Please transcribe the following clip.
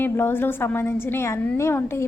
బ్లౌజులకు సంబంధించినవి అన్నీ ఉంటాయి.